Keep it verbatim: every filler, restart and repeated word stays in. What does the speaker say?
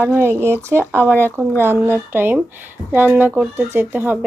হয়ে গিয়েছে। আবার এখন রান্নার টাইম, রান্না করতে যেতে হবে।